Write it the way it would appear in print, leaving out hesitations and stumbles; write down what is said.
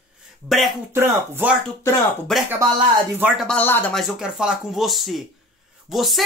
Breca o trampo, volta o trampo, breca a balada e volta a balada, mas eu quero falar com você. Você.